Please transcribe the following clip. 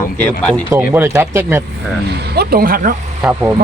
เก็บบัดนี้ ตรงๆ บ่ได้กลับจักเม็ด โอ้ ตรงคักเนาะ ครับผม